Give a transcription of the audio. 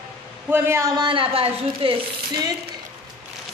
Premyèman, n ap ajoute sik.